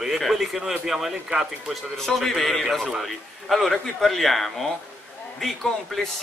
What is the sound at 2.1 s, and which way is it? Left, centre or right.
A man's voice, centre.